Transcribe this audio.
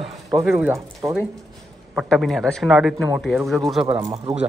Toffee रुक जा, toffee पट्टा भी नहीं आता, इसकी नाड़ी इतनी मोटी है, रुक जा दूर से पर अम्मा रुक जा।